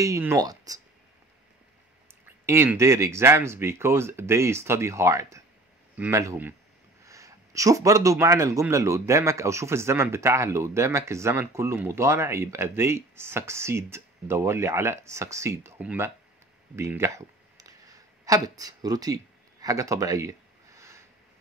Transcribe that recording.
Not in their exams because they study hard. مالهم؟ شوف برضو معنى الجملة اللي قدامك أو شوف الزمن بتاعها اللي قدامك، الزمن كله مضارع، يبقى they succeed. دور لي على succeed، هم بينجحوا. Habit روتين، حاجة طبيعية.